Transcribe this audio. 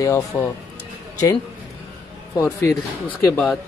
Of chain और फिर उसके बाद।